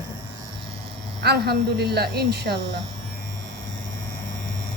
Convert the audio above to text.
আলহামদুলিল্লাহ, ইনশাল্লাহ।